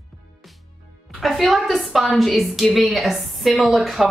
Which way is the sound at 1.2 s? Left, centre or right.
Centre.